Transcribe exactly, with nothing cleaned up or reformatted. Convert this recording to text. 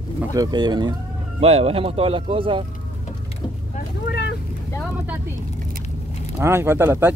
No creo que haya venido. Vaya, bajemos todas las cosas. Basura, ya vamos a ti. Ay, falta la tacha.